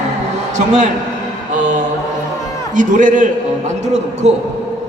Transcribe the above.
정말 이 노래를 만들어 놓고.